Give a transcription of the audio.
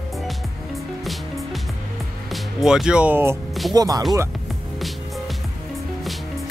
我就不过马路了。